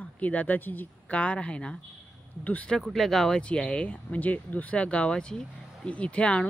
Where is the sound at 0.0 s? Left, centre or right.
Left.